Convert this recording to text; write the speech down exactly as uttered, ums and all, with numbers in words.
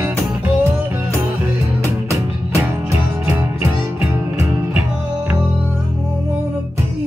All that I have, and you just keep taking more. I don't wanna be.